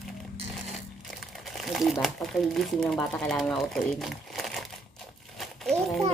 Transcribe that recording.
O, diba? Pagkagigising ng bata, kailangan na utuin. Para hindi